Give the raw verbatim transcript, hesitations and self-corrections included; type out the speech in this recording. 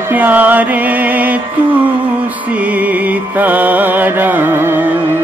प्यारे तू सीताराम।